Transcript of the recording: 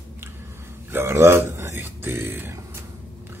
La verdad,